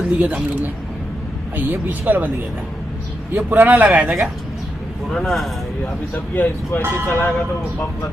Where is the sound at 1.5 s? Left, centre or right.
Right.